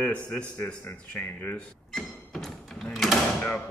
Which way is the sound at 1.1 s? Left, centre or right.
Left.